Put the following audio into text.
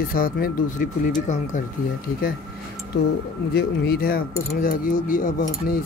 साथ में दूसरी पुली भी काम करती है, ठीक है। तो मुझे उम्मीद है आपको समझ आ गई होगी। अब आपने।